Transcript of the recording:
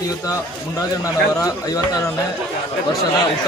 ಶ್ರೀಯುತ ಮುನ್ರಾಜಣ್ಣನವರ 56ನೇ ವರ್ಷದ.